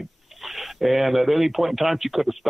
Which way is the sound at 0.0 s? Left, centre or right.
Centre.